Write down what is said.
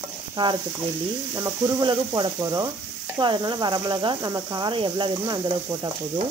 காரத்துக்கு வேண்டி. நம்ம குருமிளகு போட போகிறோம். ஸோ அதனால் வரமிளகா நம்ம காரம் எவ்வளோ வேணுமோ அந்தளவு போட்டால் போதும்.